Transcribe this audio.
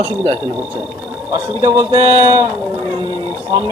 অসুবিধা এখানে হচ্ছে? অসুবিধা বলতে সামনে।